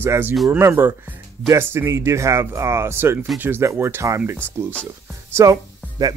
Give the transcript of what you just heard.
As you remember, Destiny did have certain features that were timed exclusive. So that